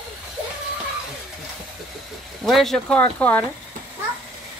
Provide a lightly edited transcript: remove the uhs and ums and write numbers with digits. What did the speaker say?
Where's your car, Carter?